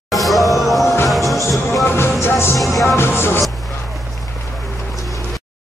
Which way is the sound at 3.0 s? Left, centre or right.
Left.